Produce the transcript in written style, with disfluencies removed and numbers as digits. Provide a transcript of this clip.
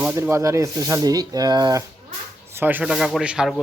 আমাদের বাজারে স্পেশালি 600 টাকা করে ষাঁড়।